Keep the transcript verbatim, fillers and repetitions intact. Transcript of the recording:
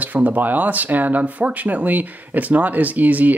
From the BIOS, and unfortunately it's not as easy.